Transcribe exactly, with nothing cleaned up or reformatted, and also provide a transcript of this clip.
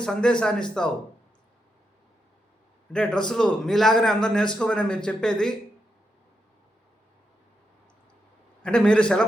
సందేశాన్ని ఇస్తావు? అంటే డ్రెస్సులు మీలాగానే అందరు నేర్చుకోమని మీరు చెప్పేది. అంటే మీరు సెలబ్.